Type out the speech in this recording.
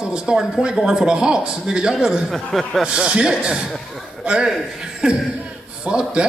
The starting point guard for the Hawks. Nigga, y'all better shit. Hey, fuck that.